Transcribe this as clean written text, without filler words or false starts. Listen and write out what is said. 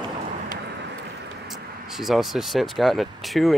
She's also since gotten a 2